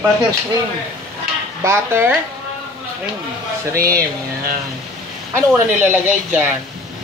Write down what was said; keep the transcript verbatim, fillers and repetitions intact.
Butter shrimp. Butter? Shrimp. Shrimp, yan. Ano una nilalagay dyan?